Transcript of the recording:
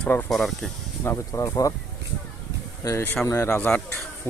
পড়ার পর আর কি, নাপিত পড়ার পর এই সামনে রাজারহাট।